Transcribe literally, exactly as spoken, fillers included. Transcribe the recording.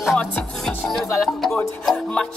Particularly, she knows I like a good match.